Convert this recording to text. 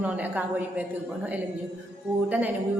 လောက်နဲ့အကာအကွယ်ယူမဲ့သူပေါ့နော်။အဲ့လိုမျိုးကိုတက်နိုင်တဲ့ဝေ